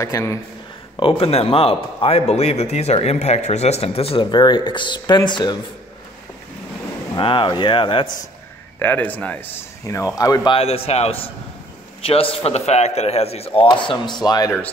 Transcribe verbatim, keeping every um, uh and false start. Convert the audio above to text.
I can open them up. I believe that these are impact resistant. This is a very expensive. Wow, yeah, that's, that is nice. You know, I would buy this house just for the fact that it has these awesome sliders.